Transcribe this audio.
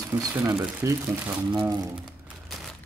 Fonctionne à batterie, contrairement au